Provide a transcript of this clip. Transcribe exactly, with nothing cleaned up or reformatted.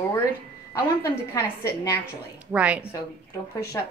Forward. I want them to kind of sit naturally. Right. So don't push up.